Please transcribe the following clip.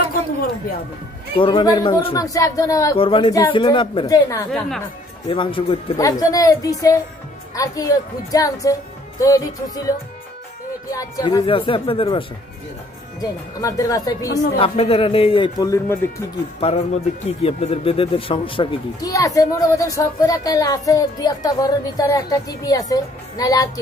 কত বড় বেয়াদব। কোরবানির মাংস একজনে কোরবানি দিছিলেন আপনারা? না, এই মাংস করতে পারলেন? একজনে দিছে আর কি, খুঁজা আনছে, তো এটি থুছিল, তো এটি আচ্ছা। ফ্রিজ আছে আপনাদের বাসায়? আমাদের বাসায় ফ্রিজ। আপনাদের এই পল্লীর মধ্যে কি কি, পাড়ার মধ্যে কি কি আপনাদের বেদেদের সমস্যা কি কি কি আছে? মনে করেন শখ করে একটা আছে, দুই একটা ঘরের ভিতরে একটা টিভি আছে, নাহলে আর কি।